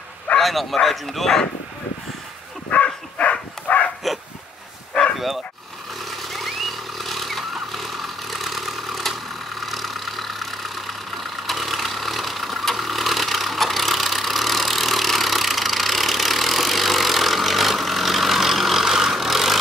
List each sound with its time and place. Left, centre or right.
0.4 s speech: centre
2.8 s dog: left
6.0 s vehicle: centre